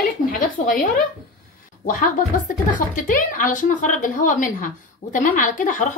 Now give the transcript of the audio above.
من حاجات صغيرة، وهخبط بس كده خبطتين علشان اخرج الهواء منها، وتمام على كده. هروح.